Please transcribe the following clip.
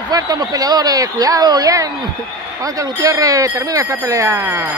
Fuerte ambos peleadores, cuidado, bien. Ángel Gutiérrez termina esta pelea.